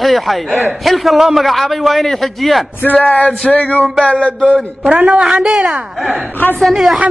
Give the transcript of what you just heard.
Saxiixay xilka loo magacaabay waa inay xejiyaan. Sidaa aad sheegi unbaa la dooni. Waranna waxaan dhihi lahaa Xasan iyo.